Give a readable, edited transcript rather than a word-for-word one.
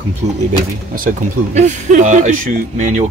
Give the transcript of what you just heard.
Completely, baby. I said completely. I shoot manual.